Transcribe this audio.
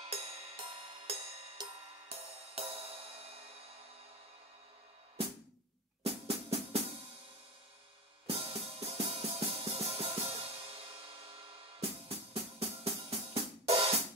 (no speech)